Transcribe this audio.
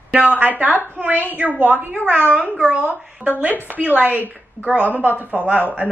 You know, at that point, you're walking around, girl. The lips be like, girl, I'm about to fall out. And